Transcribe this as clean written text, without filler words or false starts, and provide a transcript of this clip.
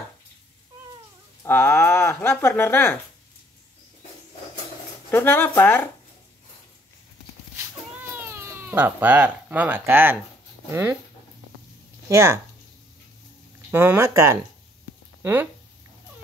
Ah, lapar Narna. Nurna lapar? Lapar, mau makan? Hmm? Ya. Mau makan? Hmm?